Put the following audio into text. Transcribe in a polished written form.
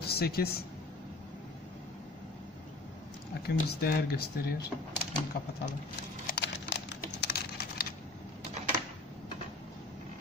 38. Akümüz değer gösteriyor. Bunu kapatalım.